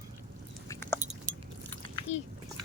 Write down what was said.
কি?